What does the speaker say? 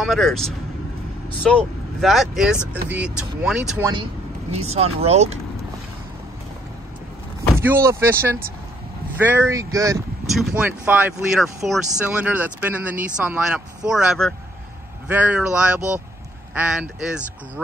Kilometers. So that is the 2020 Nissan Rogue. Fuel efficient, very good 2.5 liter four cylinder that's been in the Nissan lineup forever. Very reliable and is great.